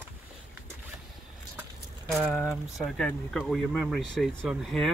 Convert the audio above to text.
So again, you've got all your memory seats on here.